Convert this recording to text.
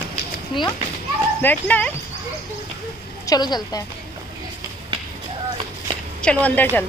स्नेहा बैठना है, चलो चलते हैं, चलो अंदर चलते।